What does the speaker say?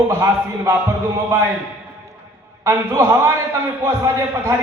ખૂબ હાસવીને વાપરજો મોબાઈલ. અને જો હવારે તમે 5 વાગે પથારી.